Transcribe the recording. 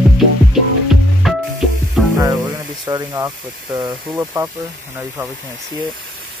Alright, we're going to be starting off with the hula popper. I know you probably can't see it.